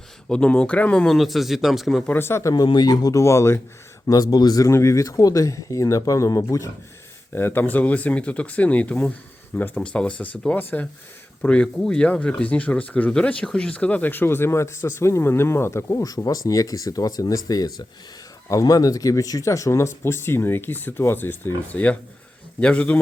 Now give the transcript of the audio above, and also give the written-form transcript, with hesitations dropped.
Одному окремому, ну це з в'єтнамськими поросятами. Ми їх годували. У нас були зернові відходи, і, напевно, мабуть, там завелися мікотоксини, і тому у нас там сталася ситуація, про яку я вже пізніше розкажу. До речі, хочу сказати, якщо ви займаєтеся свинями, нема такого, що у вас ніяких ситуацій не стається. А в мене таке відчуття, що у нас постійно якісь ситуації стаються. Я вже думаю.